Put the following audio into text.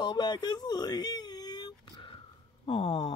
Go back asleep. Aww.